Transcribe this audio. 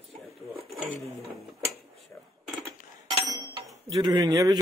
Juru niya.